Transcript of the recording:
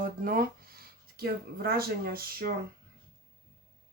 Одно таке враження, що.